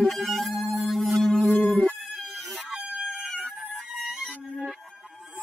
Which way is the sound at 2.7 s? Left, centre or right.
Centre.